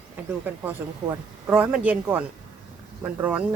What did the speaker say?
ดูกันพอสมควร รอให้มันเย็นก่อน มันร้อน